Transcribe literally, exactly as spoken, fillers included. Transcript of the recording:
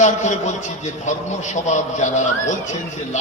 করে বলছি যে ধর্মসভা যারা বলছেন যে।